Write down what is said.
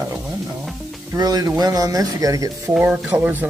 How to win, though. Really, to win on this, you got to get 4 colors in